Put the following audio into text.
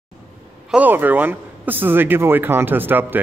Hello everyone, this is a giveaway contest update.